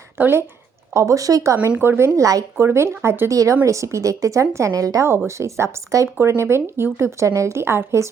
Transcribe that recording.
তাহলে অবশ্যই কমেন্ট করবেন, লাইক করবেন, আর যদি এরম রেসিপি দেখতে চান চ্যানেলটা অবশ্যই সাবস্ক্রাইব করে নেবেন, ইউটিউব চ্যানেলটি আর।